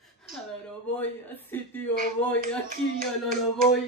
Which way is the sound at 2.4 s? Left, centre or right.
Right.